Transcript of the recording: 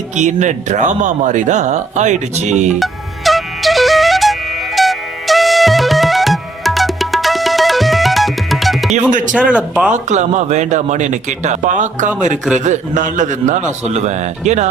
என்ன டிராமா மாதிரி தான் ஆயிடுச்சு. இவங்க சேனலை பார்க்கலாமா வேண்டாமான்னு என்ன கேட்டா பார்க்காம இருக்கிறது நல்லதுன்னு தான் நான் சொல்லுவேன். ஏன்னா